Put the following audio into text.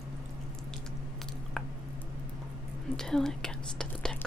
Until it gets to the texture.